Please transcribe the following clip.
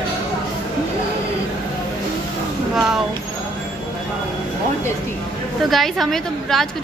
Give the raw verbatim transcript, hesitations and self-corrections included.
Wow, बहुत tasty. तो guys हमें तो राज कुछ।